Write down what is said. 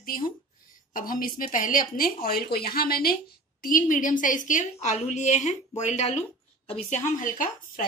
दी हूँ। अब हम इसमें पहले अपने ऑयल को, यहाँ मैंने 3 मीडियम साइज के आलू लिए हैं, बॉइल्ड आलू। अब इसे हम हल्का फ्राई।